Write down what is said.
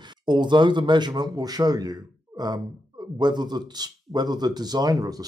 Although the measurement will show you whether the designer of the